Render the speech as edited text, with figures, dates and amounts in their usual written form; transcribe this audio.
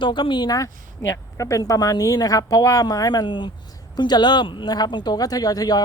ตัวก็มีนะเนี่ยก็เป็นประมาณนี้นะครับ เพราะว่าไม้มันเพิ่งจะเริ่มนะครับ บางตัวก็ทยอยทยอย